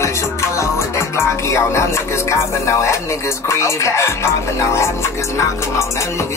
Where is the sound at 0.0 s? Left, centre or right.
Left.